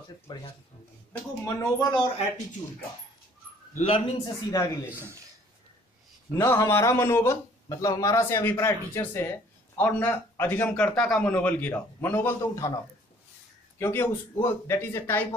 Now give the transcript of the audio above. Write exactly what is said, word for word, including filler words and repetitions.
बढ़िया से। देखो, मनोबल और एटीट्यूड का लर्निंग से सीधा रिलेशन। न हमारा मनोबल, मतलब हमारा से अभिप्राय टीचर से है, और न अधिगमकर्ता का मनोबल गिरा हो। मनोबल तो उठाना हो, क्योंकि उस वो that is a type.